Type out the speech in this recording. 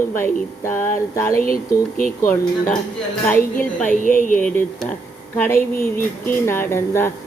வைத்தார். தலையில் தூக்கிக் கொண்டார். கையில் பையை எடுத்தார். கடைவீதிக்கு நடந்தார்.